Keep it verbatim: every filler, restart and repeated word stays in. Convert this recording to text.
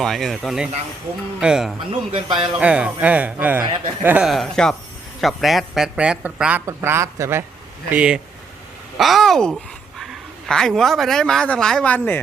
น่อยเออตอนนี้ ดังคุ้ม เออ มันนุ่มเกินไปเรา เออ ไม่ชอบ เออเออ ชอบแปรด เออชอบชอบแปรดแปรดแปรดแปรดแปรดแปรดแปรดใช่ไหมปี เอ้า หายหัวไปไหนมาตั้งหลายวันเนี่ย